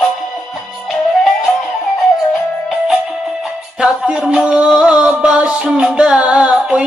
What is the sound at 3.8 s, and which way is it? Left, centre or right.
Music, right.